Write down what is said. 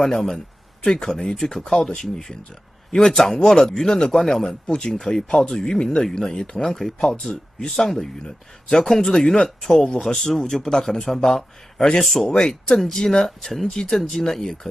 官僚们最可能也最可靠的心理选择。因为掌握了舆论的官僚们，不仅可以炮制于民的舆论，也同样可以炮制于上的舆论。只要控制了舆论，错误和失误就不大可能穿帮。而且所谓政绩呢，成绩政绩呢，也可。